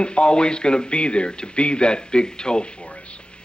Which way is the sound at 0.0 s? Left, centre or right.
Left.